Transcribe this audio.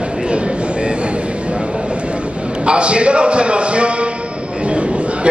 Haciendo la observación.